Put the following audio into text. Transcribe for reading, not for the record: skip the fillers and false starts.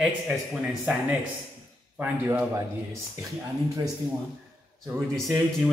X exponent sine x, find dy over dx. An interesting one. So with the same thing.